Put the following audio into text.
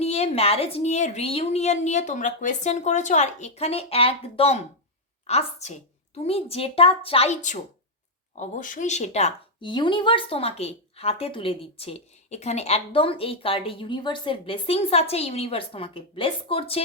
নিয়ে, ম্যারেজ নিয়ে, রিইউনিয়ন নিয়ে তোমরা কোয়েশ্চেন করেছো, আর এখানে একদম আসছে। তুমি যেটা চাইছো অবশ্যই সেটা ইউনিভার্স তোমাকে হাতে তুলে দিচ্ছে। এখানে একদম এই কার্ডে ইউনিভার্সের ব্লেসিংস আছে, ইউনিভার্স তোমাকে ব্লেস করছে।